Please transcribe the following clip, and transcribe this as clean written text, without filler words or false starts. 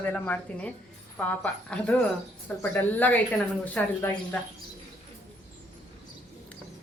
ಅದೆಲ್ಲ ಮಾಡ್ತೀನಿ. ಪಾಪ ಅದು ಸ್ವಲ್ಪ ಡಲ್ಲಾಗೈತೆ ನನಗೆ ಹುಷಾರಿಲ್ದಾಗಿಂದ.